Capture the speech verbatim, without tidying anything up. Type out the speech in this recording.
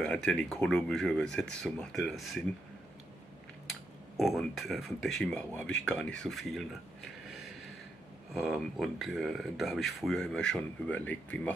Er hat ja die Kodo-Bücher übersetzt, so machte das Sinn. Und äh, von Deshimaru habe ich gar nicht so viel. Ne? Ähm, und äh, da habe ich früher immer schon überlegt, wie mache